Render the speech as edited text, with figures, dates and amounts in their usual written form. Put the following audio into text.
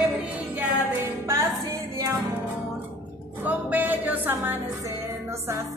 Brilla de paz y de amor, con bellos amanecer nos hace.